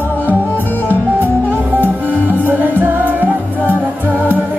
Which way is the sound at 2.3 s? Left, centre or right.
Right.